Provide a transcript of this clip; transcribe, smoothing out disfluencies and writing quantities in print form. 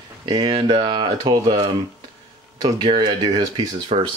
And I told Gary I'd do his pieces first.